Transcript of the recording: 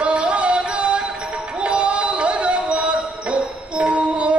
ಓಲಗವ.